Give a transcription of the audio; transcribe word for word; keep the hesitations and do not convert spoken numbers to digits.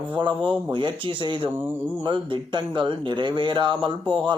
எவ்வளவோ முயற்சி செய்தும் உங்கள் திட்டங்கள் நிறைவேறாமல் போகலாம்.